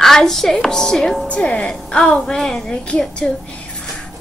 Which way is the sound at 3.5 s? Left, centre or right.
Centre.